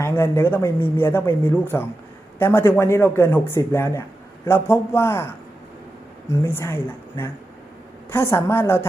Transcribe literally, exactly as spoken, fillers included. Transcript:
าเงินเดี๋ยวก็ต้องไปมีเมียต้องไปมีลูกสองแต่มาถึงวันนี้เราเกินหกสิบแล้วเนี่ยเราพบว่า มันไม่ใช่ละนะ ถ้าสามารถเรา